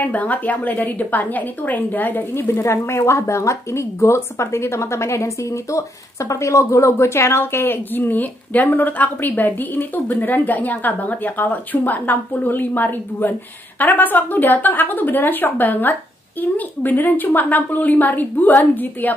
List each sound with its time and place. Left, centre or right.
0.0 s a woman's voice: left
2.3 s speech: left